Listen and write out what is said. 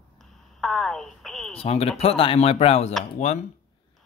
IP. So I'm going to put that in my browser. 1.